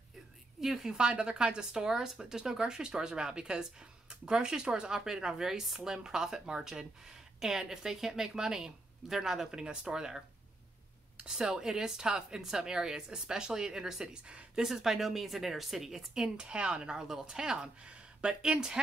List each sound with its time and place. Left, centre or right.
0.6 s speech: centre
16.3 s speech: centre